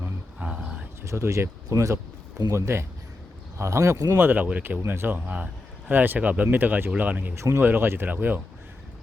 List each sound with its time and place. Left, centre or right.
0.3 s a sound: centre
1.0 s speech: right
2.5 s speech: right
4.2 s speech: right
7.3 s speech: right
7.6 s speech: right